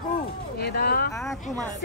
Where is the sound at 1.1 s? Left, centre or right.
Centre.